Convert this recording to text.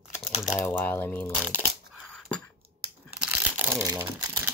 And by a while, I mean like, I don't even know.